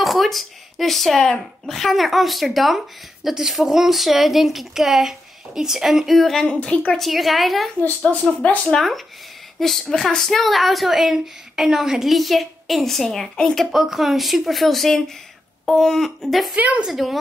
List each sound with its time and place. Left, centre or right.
0.0 s speech: centre
6.4 s speech: centre
7.0 s speech: centre
8.0 s speech: centre
8.6 s speech: centre
13.7 s speech: centre
16.5 s a woman's voice: right
16.8 s speech: centre